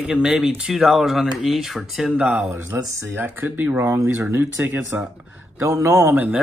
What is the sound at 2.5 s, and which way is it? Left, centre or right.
Speech, right.